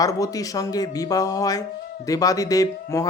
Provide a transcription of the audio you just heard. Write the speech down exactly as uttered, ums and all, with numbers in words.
পার্বতীর সঙ্গে বিবাহ হয় দেবাদিদেব মহা।